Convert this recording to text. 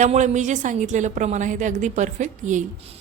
त्यामुळे मी जे सांगितलेलं प्रमाण आहे ते अगदी परफेक्ट येईल.